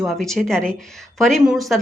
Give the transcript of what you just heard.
આવી છે, ત્યારે ફરી મૂળ.